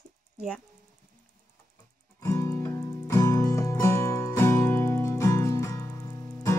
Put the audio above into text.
Yeah.